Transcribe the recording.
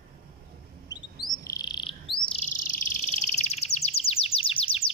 (no speech)